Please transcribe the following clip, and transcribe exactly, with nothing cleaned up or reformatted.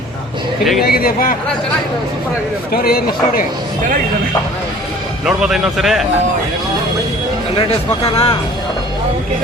Film ಹೇಗಿದೆಯಪ್ಪ? Story ಏನು story? ನೋಡ್ಬೋದಾ ಇನ್ನೊಂದ್ಸರಿ? Hundred days ಪಕ್ಕನಾ?